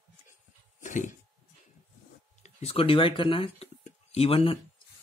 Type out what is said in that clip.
3। इसको डिवाइड करना है, इवन।